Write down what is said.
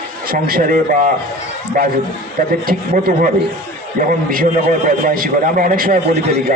সংসারে বা বা তাদের ঠিক মতোভাবে যখন ভীষণ রকমের বদমাইশি করে, আমরা অনেক সময় বলে ফেলি।